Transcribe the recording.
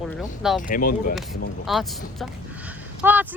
걸려? 나 개먼 거야, 모르겠어. 개먼 거. 아, 진짜? 와.